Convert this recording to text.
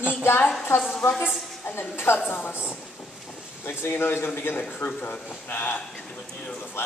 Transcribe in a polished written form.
Neat guy, causes a ruckus, and then cuts on us. Next thing you know, he's gonna be getting a crew cut. Nah, you look neat with a flat.